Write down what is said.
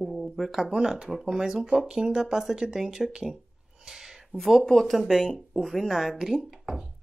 bicarbonato. Vou pôr mais um pouquinho da pasta de dente aqui. Vou pôr também o vinagre.